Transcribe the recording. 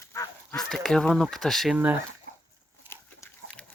Ось таке воно пташине.